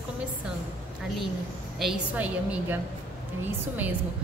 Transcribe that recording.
Começando. Aline, é isso aí, amiga. É isso mesmo.